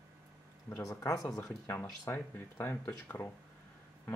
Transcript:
Для заказов заходите на наш сайт viptime.ru.